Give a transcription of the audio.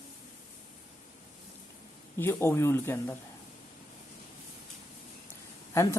ये ओव्यूल के अंदर है।